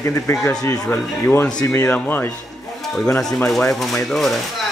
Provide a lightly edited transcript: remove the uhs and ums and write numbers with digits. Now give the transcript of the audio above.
Taking the picture as usual. You won't see me that much. We're gonna see my wife and my daughter.